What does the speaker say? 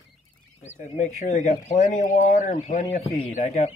Just have to make sure they got plenty of water and plenty of feed. I got